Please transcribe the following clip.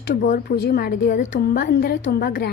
Bore ಪೂಜೆ ಮಾಡಿದ್ವಿ. ಅದು ತುಂಬ ಅಂದರೆ ತುಂಬ ಗ್ರ್ಯಾಂಡ್.